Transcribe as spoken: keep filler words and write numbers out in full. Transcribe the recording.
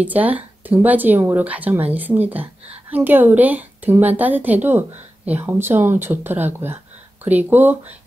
등받이용으로 가장 많이 씁니다. 한겨울에 등만 따뜻해도 네, 엄청 좋더라고요. 그리고